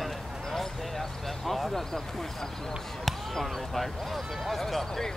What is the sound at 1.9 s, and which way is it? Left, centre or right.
Speech, centre.